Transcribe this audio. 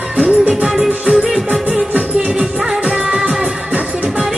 হিন্দি গানের সুরে ডাকে চোখের ইশারায়। পাশের বাড়ি।